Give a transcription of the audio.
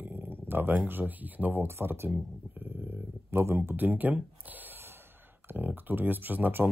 Na Węgrzech ich nowo otwartym nowym budynkiem, który jest przeznaczony.